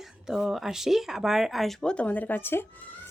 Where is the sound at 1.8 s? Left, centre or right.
Left.